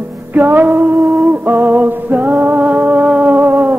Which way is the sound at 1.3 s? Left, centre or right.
Right.